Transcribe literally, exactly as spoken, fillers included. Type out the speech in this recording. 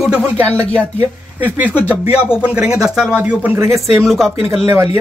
Beautiful can लगी आती है। इस पीस को जब भी आप ओपन करेंगे, दस साल बाद ही ओपन करेंगे, सेम लुक आपकी निकलने वाली है।